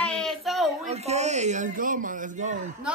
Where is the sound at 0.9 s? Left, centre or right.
Right.